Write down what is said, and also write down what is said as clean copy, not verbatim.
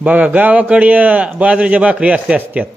बघा, गावाकडे बाजरीच्या भाकरी असते असत्यात.